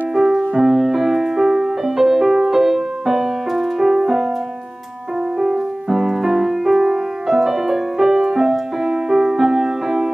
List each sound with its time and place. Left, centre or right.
0.1 s music: centre
5.4 s music: centre